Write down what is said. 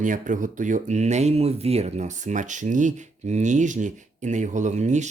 Я приготую неймовірно смачні, ніжні і найголовніше.